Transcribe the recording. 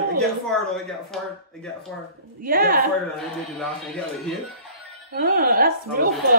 I get far though. I get far. I get far. Yeah. I get farther than I did the last time. I get like here. Oh, that's real far.